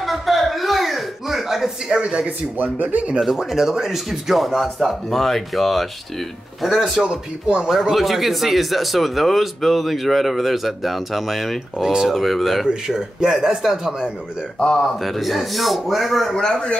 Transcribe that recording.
Look at this. Look, I can see everything. I can see one building, another one, another one. It just keeps going nonstop, dude. My gosh, dude. And then I see all the people and whatever. Look, you can see, is that, so those buildings right over there, is that downtown Miami? All the way over there? I'm pretty sure. Yeah, that's downtown Miami over there. That is yeah, you know, whenever